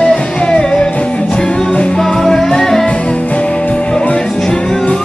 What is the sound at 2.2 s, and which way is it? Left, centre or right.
Music, centre.